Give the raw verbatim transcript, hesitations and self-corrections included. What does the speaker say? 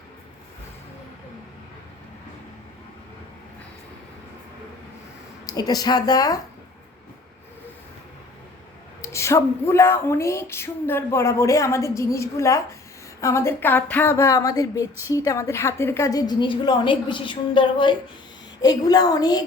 এটা সাদা। সবগুলা অনেক সুন্দর। বরাবরে আমাদের জিনিসগুলা, আমাদের কাঁথা বা আমাদের বেডশিট, আমাদের হাতের কাজের জিনিসগুলো অনেক বেশি সুন্দর হয়। এগুলা অনেক।